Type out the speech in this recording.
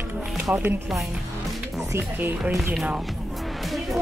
Calvin Klein CK Original.